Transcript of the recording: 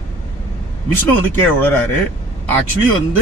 விஷ்ணு வந்து கீழே விழுறாரு. ஆக்சுவலி வந்து.